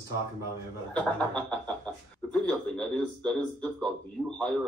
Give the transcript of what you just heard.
Talking about me. I better come in here. The video thing, that is difficult. Do you hire